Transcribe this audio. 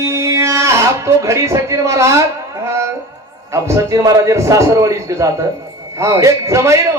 अब तो घडी सचिन महाराज। हा। अब सचिन महाराज सासरवाडीच जात। हा। एक जमाईर